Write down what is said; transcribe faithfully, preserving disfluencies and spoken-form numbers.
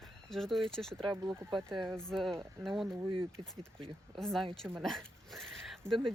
Жартуючи, що треба було купити з неоновою підсвіткою, знаючи мене. Будемо.